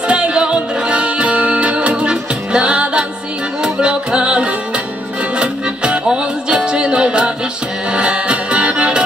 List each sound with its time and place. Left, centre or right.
0.1 s music: right